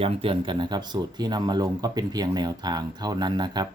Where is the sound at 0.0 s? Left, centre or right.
Right.